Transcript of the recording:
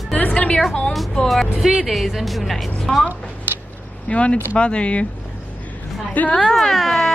This is gonna be our home for 3 days and 2 nights. Huh? We wanted to bother you. Hi.